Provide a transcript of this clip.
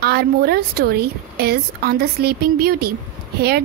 Our moral story is on the Sleeping Beauty. Here